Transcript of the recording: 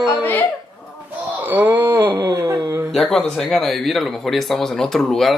A ver. Oh. Ya cuando se vengan a vivir, a lo mejor ya estamos en otro lugar.